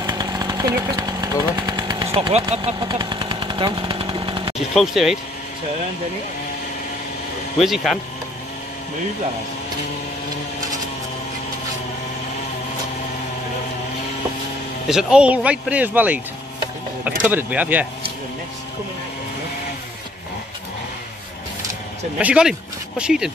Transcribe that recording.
Go on, stop, up, up, up, up, up. Down. She's close to 8. Turned, isn't it? Where's he can? Move that has. There's an hole right by there as well, 8. I've covered it, we have, yeah. There's a nest coming out there. Has she got him? What's she eating?